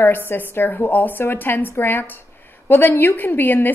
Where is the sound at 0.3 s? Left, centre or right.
Left.